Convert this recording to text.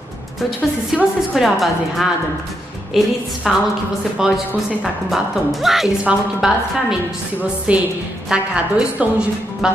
Então, tipo assim, se você escolheu a base errada, eles falam que você pode consertar com batom. Eles falam que basicamente, se você tacar dois tons de